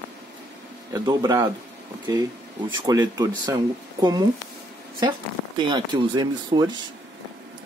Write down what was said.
É dobrado, ok? Os coletores são comum, certo? Tem aqui os emissores.